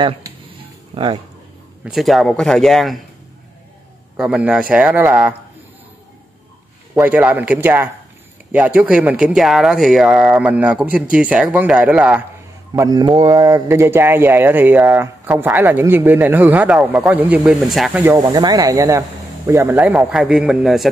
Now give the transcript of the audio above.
Rồi mình sẽ chờ một cái thời gian rồi mình sẽ đó là quay trở lại mình kiểm tra. Và trước khi mình kiểm tra đó thì mình cũng xin chia sẻ cái vấn đề đó là mình mua cái dây chai về thì không phải là những viên pin này nó hư hết đâu, mà có những viên pin mình sạc nó vô bằng cái máy này nha anh em. Bây giờ mình lấy một hai viên mình sẽ.